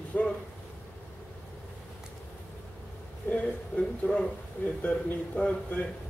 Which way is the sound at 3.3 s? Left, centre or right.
Left.